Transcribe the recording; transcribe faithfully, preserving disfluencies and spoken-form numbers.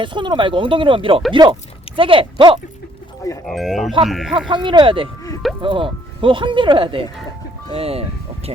손으로 말고 엉덩이로만 밀어. 밀어. 세게 더. 확 확 확 밀어야 돼. 어, 그거 확 밀어야 돼. 예, 오케이.